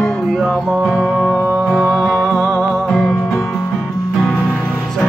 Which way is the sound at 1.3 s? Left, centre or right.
Centre.